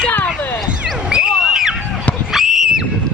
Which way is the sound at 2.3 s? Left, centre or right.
Centre.